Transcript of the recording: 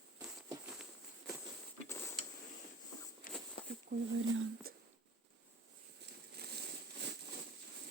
Такой вариант.